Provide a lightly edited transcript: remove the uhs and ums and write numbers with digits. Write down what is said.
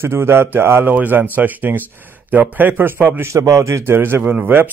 To do that, the alloys and such things. There are papers published about it. There is even a website.